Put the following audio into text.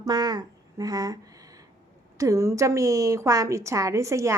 มากๆนะคะ ถึงจะมีความอิจฉาริษยา